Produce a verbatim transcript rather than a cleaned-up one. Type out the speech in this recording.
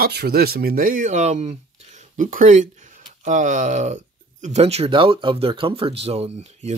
Props for this. I mean, they, um, Loot Crate, uh, ventured out of their comfort zone, you